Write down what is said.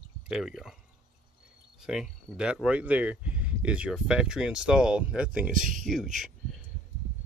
There we go. See, that right there is your factory install. That thing is huge.